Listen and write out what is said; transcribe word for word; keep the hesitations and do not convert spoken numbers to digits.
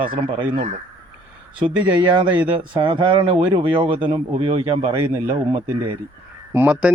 ശാസ്ത്രം പറയുന്നുള്ളൂ. ശുദ്ധി ചെയ്യാതെ ഇത് സാധാരണ ഒരു ഉപയോഗത്തിനും ഉപയോഗിക്കാൻ പറയുന്നില്ല ഉമ്മത്തിന്റെ അരി. ഉമ്മത്തൻ.